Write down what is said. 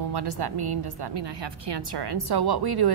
What does that mean? Does that mean I have cancer? And so what we do